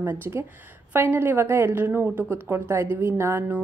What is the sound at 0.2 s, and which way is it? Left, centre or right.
A woman's voice, right.